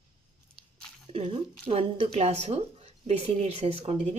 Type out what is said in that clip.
ನಾನು ಒಂದು ಗ್ಲಾಸು ಬಿಸಿ ನೀರು ಸೇರಿಸ್ಕೊಂಡಿದ್ದೀನಿ.